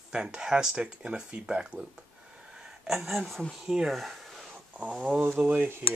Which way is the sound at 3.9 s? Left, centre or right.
Centre.